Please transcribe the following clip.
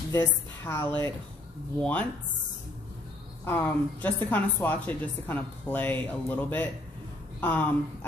This palette once, just to kind of swatch it, just to kind of play a little bit. I